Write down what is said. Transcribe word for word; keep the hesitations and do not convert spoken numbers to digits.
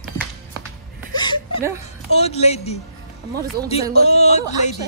No. Old lady. I'm not as old as I look. Old lady.